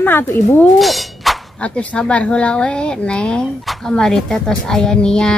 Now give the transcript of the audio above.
Atuh, Ibu? Atuh sabar heula we, Neng. Kamari teh tos aya niat.